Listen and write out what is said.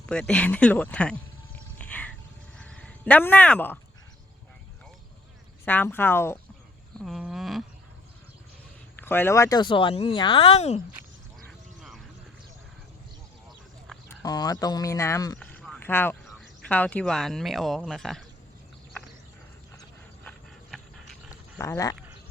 เปิดแอร์ในโหลดให้ ดำหน้าบ่ สามเขา ข่อยแล้วว่าเจ้าสอนอิหยัง อ๋อ ตรงมีน้ำ ข้าวที่หวานไม่ออกนะคะ ไปละ